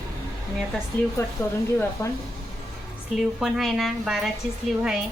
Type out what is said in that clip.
आणि आता slew cut करून घेऊ आपण. स्लीव पण आहे ना 12ची स्लीव आहे.